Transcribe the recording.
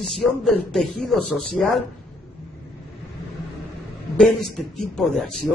Del tejido social, ver este tipo de acciones.